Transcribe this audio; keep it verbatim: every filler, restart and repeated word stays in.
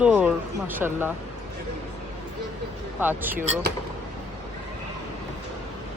মাশাল্লাহ, পাঁচ ইউরো।